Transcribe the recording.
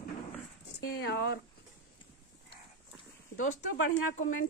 और दोस्तों बढ़िया कमेंट।